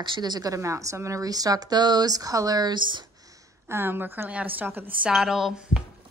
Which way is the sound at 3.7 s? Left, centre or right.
Right.